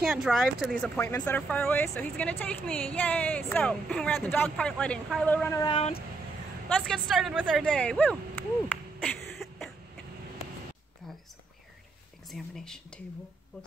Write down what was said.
Can't drive to these appointments that are far away, so he's gonna take me. Yay! So we're at the dog park letting Hylo run around. Let's get started with our day. Woo! Woo. That is a weird examination table. Looks